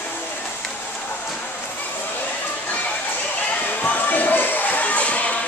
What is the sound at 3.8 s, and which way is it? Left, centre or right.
Music, left.